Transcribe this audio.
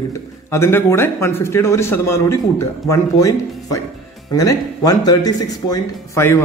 കിട്ടും. അതിന്റെ കൂടെ 150യുടെ 1% കൂടി കൂട്ടുക, 1.5. അങ്ങനെ 136.5.